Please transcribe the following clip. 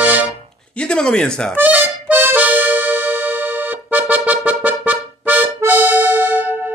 Y el tema comienza.